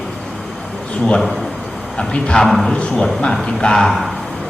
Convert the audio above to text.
สวด อภิธรรมหรือสวดมาติกา